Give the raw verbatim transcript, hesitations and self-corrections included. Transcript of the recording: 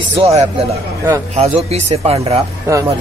जो आहे आपल्याला, हा. हा जो पीस आहे पांढरा. हा.